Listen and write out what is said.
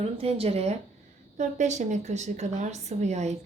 Tencereye 4-5 yemek kaşığı kadar sıvı yağ.